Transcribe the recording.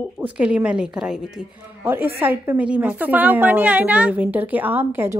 उसके लिए मैं लेकर आई हुई थी। और इस साइड पे मेरी मैक्सीज हैं और जो मेरे विंटर के आम कैजुअल।